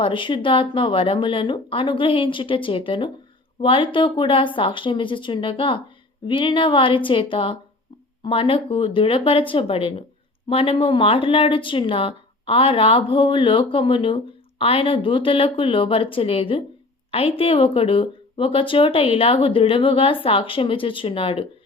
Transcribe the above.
పరిశుద్ధాత్మ వరములను అనుగ్రహించుట చేతను వారితో కూడా సాక్ష్యమిచ్చుచుండగా వినిన వారి చేత మనకు దృఢపరచబడెను. మనము మాట్లాడుచున్న ఆ రాబోవు లోకమును ఆయన దూతలకు లోబరచలేదు. అయితే ఒకడు ఒకచోట ఇలాగు దృఢముగా సాక్ష్యమిచ్చుచున్నాడు.